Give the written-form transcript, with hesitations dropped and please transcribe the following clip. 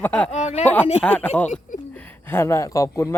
ออกแล้ว เอา ทีนี้ ถาดออกนะขอบคุณมาก